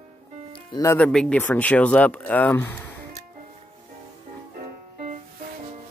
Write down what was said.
Another big difference shows up.